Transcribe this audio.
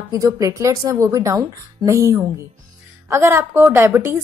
आपकी जो प्लेटलेट्स हैं वो भी डाउन नहीं होंगी। अगर आपको डायबिटीज